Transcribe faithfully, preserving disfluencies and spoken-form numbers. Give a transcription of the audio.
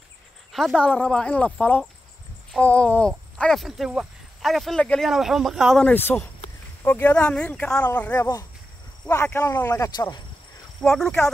Haddaa la rabaa in la falo oo cagaf intay cagaf in la geliyana waxba ma qaadanayso, oo geedaha muhiimka ahna la reebo, waxa kalena laga jaro. Waa dhulka.